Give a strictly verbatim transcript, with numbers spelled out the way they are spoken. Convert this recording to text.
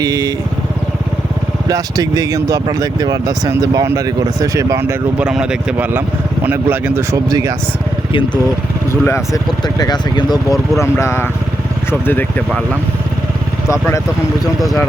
Plastic দিয়ে কিন্তু আপনারা দেখতে পারতেছেন যে বাউন্ডারি করেছে, সেই বাউন্ডারির উপর আমরা দেখতে পারলাম অনেকগুলা কিন্তু সবজি গাছ কিন্তু ঝুলে আছে। প্রত্যেকটা গাছে কিন্তু ভরপুর আমরা সবজি দেখতে পারলাম। তো আপনারা এতক্ষণ পর্যন্ত যারা।